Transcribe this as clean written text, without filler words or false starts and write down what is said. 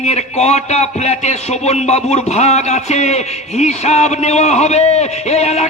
এর কটা ফ্ল্যাটে শোভন বাবুর ভাগ আছে, হিসাব নেওয়া হবে। এই এলাকা।